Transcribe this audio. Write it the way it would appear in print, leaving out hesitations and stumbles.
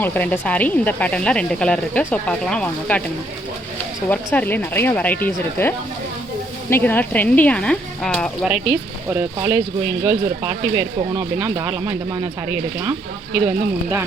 உங்களுக்கு ரெண்டு சாரீ இந்த பேட்டர்னில் ரெண்டு கலர் இருக்குது. ஸோ பார்க்கலாம் வாங்க, காட்டுங்க. ஸோ ஒர்க் சாரிலே நிறைய வெரைட்டிஸ் இருக்குது. இன்றைக்கி நல்லா ட்ரெண்டியான வெரைட்டிஸ். ஒரு college going girls ஒரு பார்ட்டி வேர் போகணும் அப்படின்னா தாராளமாக இந்த மாதிரி சாரீ எடுக்கலாம். இது வந்து முந்தானை.